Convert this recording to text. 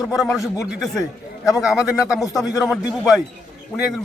পরে মানুষ ভোট দিতেছে এবং আমাদের নেতা মোস্তাফিজুর রহমান দীপু ভাই, উনি একজন।